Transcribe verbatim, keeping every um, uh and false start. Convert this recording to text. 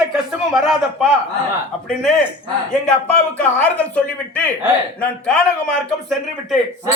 கஷ்டமும் வராதப்பா அப்படின்னு எங்க அப்பாவுக்கு ஆறுதல் சொல்லிவிட்டு நான் கானக மார்க்கம் சென்று விட்டேன்.